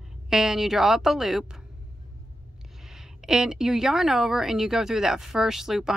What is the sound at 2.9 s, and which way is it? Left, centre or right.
Speech, centre.